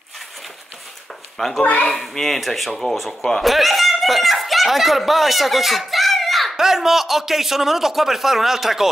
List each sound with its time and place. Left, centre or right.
1.6 s speech: left
1.9 s speech: centre
3.4 s a sound: centre
6.5 s speech: centre